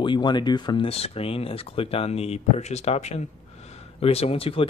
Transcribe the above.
What you want to do from this screen is click on the purchased option. Okay, so once you click